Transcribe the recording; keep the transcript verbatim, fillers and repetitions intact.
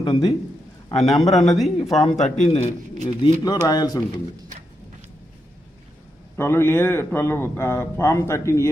ఉంటుంది. ఆ నెంబర్ అన్నది ఫామ్ థర్టీన్ దీంట్లో రాయాల్సి ఉంటుంది. Twelve A twelve form thirteen A.